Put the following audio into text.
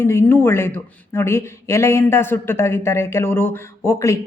ಇನ್ನೂ ಒಳ್ಳೆಯದು. ನೋಡಿ, ಎಲೆಯಿಂದ ಸುಟ್ಟು ತೆಗಿತಾರೆ ಕೆಲವರು, ಓಕಳಿ.